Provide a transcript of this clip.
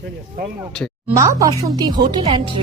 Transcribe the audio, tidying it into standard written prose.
ঠিক। মা বাসন্তী hotel and.